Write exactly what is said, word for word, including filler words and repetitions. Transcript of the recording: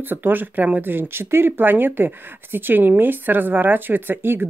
Тоже в прямое движение. Четыре планеты в течение месяца разворачиваются и к